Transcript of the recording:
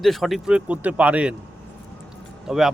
সঠিক প্রয়োগ করতে পারেন তবে।